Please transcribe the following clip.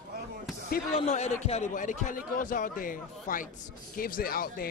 People don't know Eddie Kelly, but Eddie Kelly goes out there, fights, gives it out there.